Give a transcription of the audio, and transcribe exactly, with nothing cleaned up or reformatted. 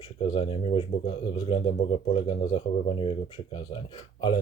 Przykazania. Miłość Boga, względem Boga polega na zachowywaniu Jego przykazań, ale